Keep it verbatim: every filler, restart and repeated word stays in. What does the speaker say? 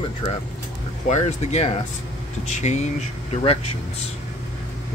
Trap requires the gas to change directions.